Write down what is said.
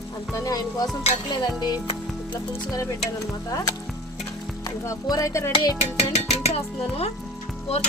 అందుకని ఆయన కోసం పెట్టలేదండి, ఇట్లా పులుసుగానే పెట్టాను అనమాట. ఇంకా కూర అయితే రెడీ అయిపోయింది ఫ్రెండ్స్, దించేస్తున్నాను కూర.